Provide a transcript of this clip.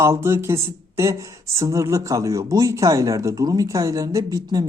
Aldığı kesitte sınırlı kalıyor. Bu hikayelerde, durum hikayelerinde bitme